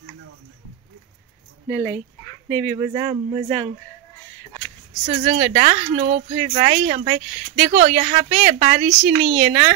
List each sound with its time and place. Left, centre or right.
2.7 s speech: centre
5.0 s speech: right